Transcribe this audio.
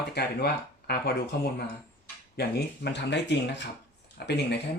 แต่กลายเป็นว่าพอดูข้อมูลมา อย่างนี้มันทำได้จริงนะครับเป็นหนึ่งในแค่